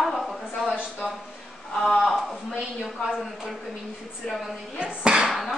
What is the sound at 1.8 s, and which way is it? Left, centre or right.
Speech, centre.